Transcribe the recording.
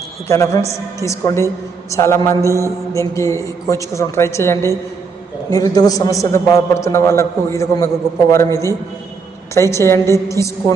ఓకేనా ఫ్రెండ్స్, తీసుకోండి. చాలామంది దీనికి కోచ్ కోసం ట్రై చేయండి. నిరుద్యోగ సమస్యతో బాధపడుతున్న వాళ్ళకు ఇది ఒక మీకు గొప్ప వరం. ఇది ట్రై చేయండి, తీసుకోండి.